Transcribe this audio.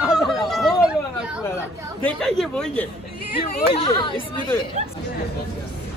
देखा ये वही है, ये वही है, इसमें तो।